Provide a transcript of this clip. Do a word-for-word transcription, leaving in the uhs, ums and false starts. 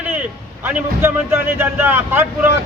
आणि मुख्यमंत्र्यांनी त्यांचा पाठपुरावा.